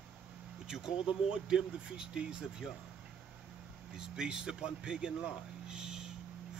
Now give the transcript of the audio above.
What you call them or dem the feast days of Yah is based upon pagan lies.